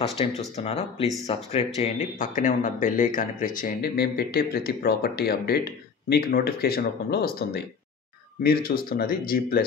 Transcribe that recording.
First time చూస్తున్నారా? Please subscribe చేయండి. పక్కనే ఉన్న బెల్ ఐకాన్ని ప్రెస్ చేయండి. మేము పెట్టే ప్రతి ప్రాపర్టీ అప్డేట్ మీకు నోటిఫికేషన్ రూపంలో వస్తుంది. మీరు చూస్తున్నది G+